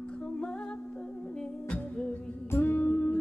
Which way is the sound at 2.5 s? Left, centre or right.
Left.